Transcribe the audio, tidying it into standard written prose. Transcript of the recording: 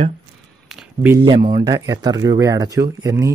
Bill amount, എത്ര രൂപ അടച്ചു എന്നീ.